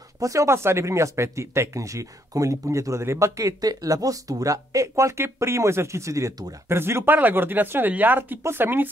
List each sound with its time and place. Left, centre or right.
0.2 s speech: right
0.5 s speech: right
6.7 s speech: right
7.1 s speech: right